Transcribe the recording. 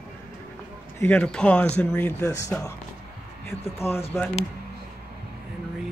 You got to pause and read this though. Hit the pause button and read.